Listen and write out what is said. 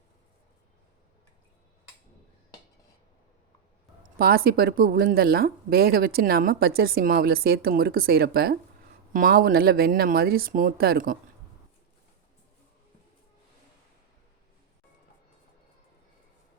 பாசிப்பருப்பு உளுந்தெல்லாம் வேக வச்சு நாம் பச்சரிசி மாவில் சேர்த்து முறுக்கு செய்கிறப்ப மாவு நல்லா வெண்ணெய் மாதிரி ஸ்மூத்தாக இருக்கும்.